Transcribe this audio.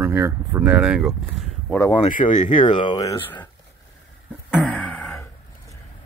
From here, from that angle. What I want to show you here though is